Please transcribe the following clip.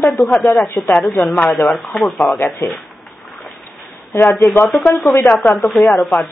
ঘন্টায় 2113 জন মারা যাওয়ার খবর পাওয়া গেছে। রাজ্যে গতকাল কোভিড আক্রান্ত হয়ে আরও 5।